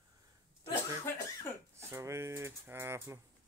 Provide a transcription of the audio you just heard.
ठिकै, सबै आफ्नो।